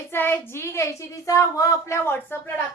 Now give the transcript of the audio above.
आहे, जी घ्यायची तिचा व आपल्या व्हॉट्सअपला.